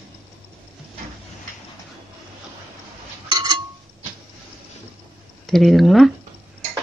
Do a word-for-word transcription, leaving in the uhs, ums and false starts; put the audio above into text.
தெரியுதுங்களா?